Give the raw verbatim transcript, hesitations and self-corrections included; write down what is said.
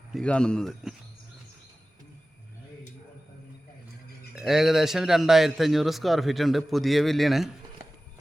ഈ കാണുന്നത്. ഏകദേശം രണ്ടായിരത്തി അഞ്ഞൂറ് സ്ക്വയർ ഫീറ്റ് ഉണ്ട്. പുതിയ വില്ലയാണ്.